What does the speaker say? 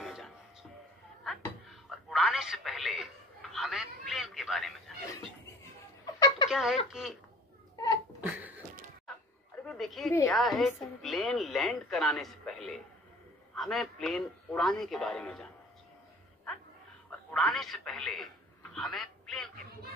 में जानना चाहिए, और उड़ाने से पहले हमें प्लेन के बारे में जानना चाहिए। तो क्या है कि अरे भाई देखिए, क्या है कि प्लेन लैंड कराने से पहले हमें प्लेन उड़ाने के बारे में जानना चाहिए, और उड़ाने से पहले हमें प्लेन के।